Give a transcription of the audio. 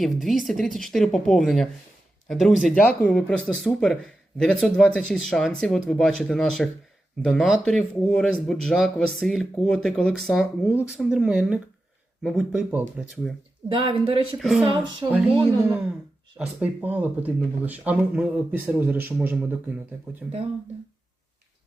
234 поповнення. Друзі, дякую, ви просто супер. 926 шансів. От ви бачите наших донаторів: Орест, Буджак, Василь, Котик, Олександр. О, Олександр Мельник. Мабуть, PayPal працює. Да, він, до речі, писав, що Аліна! моно. А з PayPal потрібно було ще. А ми після розіграшу можемо докинути потім. Да.